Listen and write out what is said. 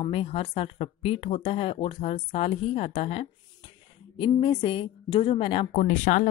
में हर साल रिपीट होता है और हर साल ही आता है। इनमें से जो जो मैंने आपको निशान